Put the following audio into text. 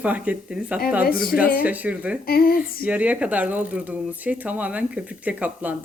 Fark ettiniz. Hatta Evet, Duru biraz şaşırdı. Evet. Yarıya kadar doldurduğumuz şey tamamen köpükle kaplandı.